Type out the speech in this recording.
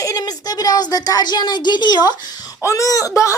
Elimizde biraz deterjana geliyor. Onu daha